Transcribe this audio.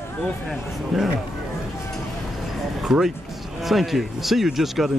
Both hands. Yeah. Great. Thank you. See, you just got in.